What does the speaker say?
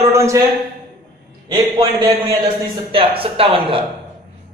Proton છે? 1.2 ગુણ્યા 10 ની 57 ઘાત.